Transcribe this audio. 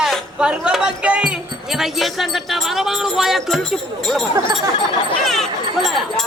பருவ மங்கை. இவன் ஏசங்கிட்ட வரவாங்கன்னு கோயா கழுத்து உள்ள.